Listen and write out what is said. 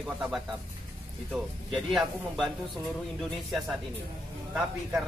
Kota Batam. Itu. Jadi aku membantu seluruh Indonesia saat ini. Tapi karena